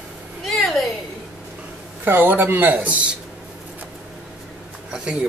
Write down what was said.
Nearly. Oh, what a mess. I think you.